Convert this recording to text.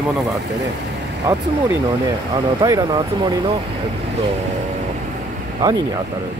ものがあってね、敦盛のね、平敦盛の、兄にあたる。